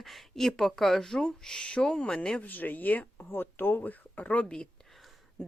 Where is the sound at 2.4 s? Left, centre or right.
Left.